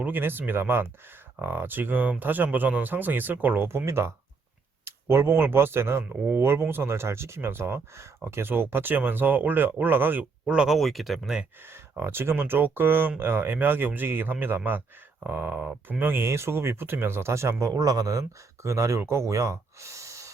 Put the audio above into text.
오르긴 했습니다만 지금 다시 한번 저는 상승이 있을 걸로 봅니다. 월봉을 보았을 때는 5월봉선을 잘 지키면서 계속 받치면서 올라가고 있기 때문에 지금은 조금 애매하게 움직이긴 합니다만 분명히 수급이 붙으면서 다시 한번 올라가는 그 날이 올 거고요.